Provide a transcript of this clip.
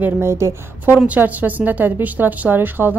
Verməkdir. Forum çərçivəsində tədbir iştirakçıları işğaldan